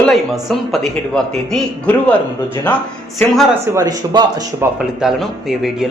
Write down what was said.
July మాసం 17వ తేదీ గురువారం రోజున సింహరాశి వారి శుభ అశుభ ఫలితాలను ఈ వీడియోలో.